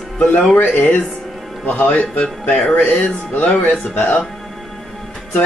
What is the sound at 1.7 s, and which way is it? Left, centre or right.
Speech, left.